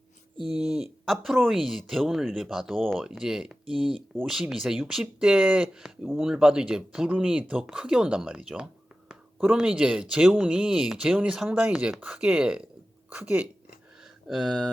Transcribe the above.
이 앞으로 이 대운을 이래 봐도 이제 이 52세 60대 운을 봐도 이제 불운이 더 크게 온단 말이죠. 그러면 이제 재운이 상당히 이제 크게 크게.